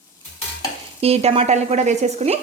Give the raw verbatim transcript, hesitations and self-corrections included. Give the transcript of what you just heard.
ఈ టమాటాలని కూడా వేసేసుకుని.